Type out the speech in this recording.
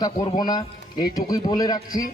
করব না, এইটুকুই বলে রাখছি।